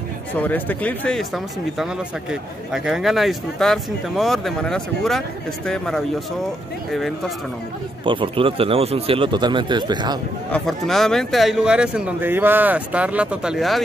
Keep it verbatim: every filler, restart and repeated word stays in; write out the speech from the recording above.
Sobre este eclipse y estamos invitándolos a que, a que vengan a disfrutar sin temor, de manera segura, este maravilloso evento astronómico. Por fortuna tenemos un cielo totalmente despejado. Afortunadamente hay lugares en donde iba a estar la totalidad.